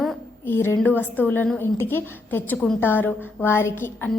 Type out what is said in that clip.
ఈ రెండు వస్తువులను ఇంటికి తెచ్చుకుంటారు. వారికి అన్ని.